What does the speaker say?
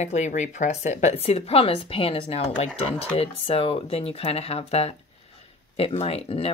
Repress it, but see, the problem is the pan is now like dented, so then you kind of have that. It might never.